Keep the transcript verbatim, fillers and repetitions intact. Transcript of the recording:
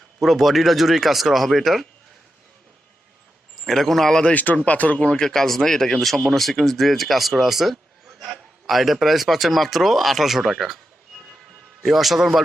পুরো বডিটা জুড়েই কাজ করা হবে এটার। এটা কোনো আলাদা স্টোন পাথর কোনো কাজ নেই, এটা কিন্তু সম্পূর্ণ সিকোয়েন্স দিয়ে কাজ করা আছে। আর এটা প্রাইস পাচ্ছেন মাত্র আঠারোশো টাকা। এই অসাধারণ।